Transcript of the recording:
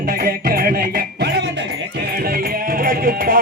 கேட்கலையா, மழை வந்த கேட்கலையா. உனக்கு.